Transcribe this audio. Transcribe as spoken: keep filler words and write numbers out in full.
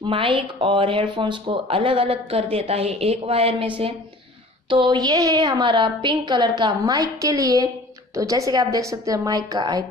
Mic और headphones को अलग अलग कर देता है एक वायर में से। तो ये है हमारा पिंक कलर का माइक के लिए। तो जैसे कि आप देख सकते हैं माइक का आइकॉन।